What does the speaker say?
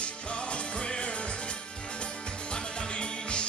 Cause prayers. I'm a Laois.